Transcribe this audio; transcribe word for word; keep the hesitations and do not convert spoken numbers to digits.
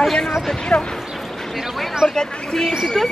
Ya no te tiro. Pero bueno. Porque si, si tú